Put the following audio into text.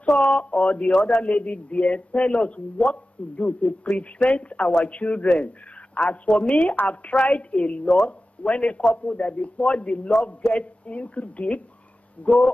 Or the other lady there tell us what to do to prevent our children. As for me, I've tried a lot when a couple that before the love gets into deep, go.